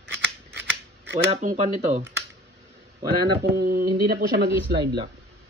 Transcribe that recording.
Wala pong kan nito. Wala na pong, hindi na po siya mag-slide lock.